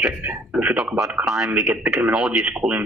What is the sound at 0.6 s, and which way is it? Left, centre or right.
A man's voice, centre.